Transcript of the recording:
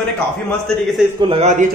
मैंने काफी मस्त तरीके से इसको लगा दिया।